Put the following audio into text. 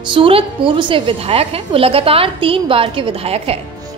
सूरत पूर्व से विधायक हैं। वो लगातार 3 बार के विधायक हैं।